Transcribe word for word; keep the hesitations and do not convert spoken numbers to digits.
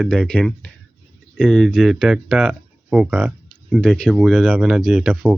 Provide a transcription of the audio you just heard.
দেখেন, এই যে এটা একটা পোকা, দেখে বোঝা যাবে না যে এটা পোকা।